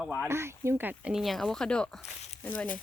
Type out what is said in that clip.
หวาน อ้าย ยุงกัด อันนี้หยัง อะโวคาโด แม่นบ่นี่